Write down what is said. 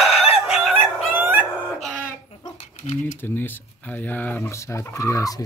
Ini jenis ayam Satria.